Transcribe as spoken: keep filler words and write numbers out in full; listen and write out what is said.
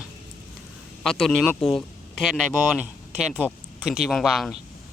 เอาต้นนี้มาปลูกแทนได้บ่นี่แทนพวกพื้นที่ว่างๆนี่